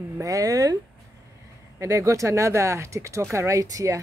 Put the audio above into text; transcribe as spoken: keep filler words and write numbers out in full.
Man. And I got another TikToker right here.